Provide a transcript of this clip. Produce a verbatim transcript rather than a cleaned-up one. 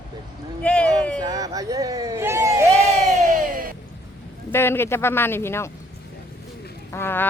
หนึ่งสองสามอ่ะเย้ เดินก็จะประมาณนี้พี่น้อง อ่า